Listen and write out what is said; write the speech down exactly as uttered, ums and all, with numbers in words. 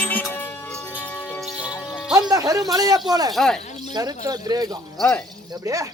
அந்த கருமலைய போல கருத்த திரேகம். எப்படியே?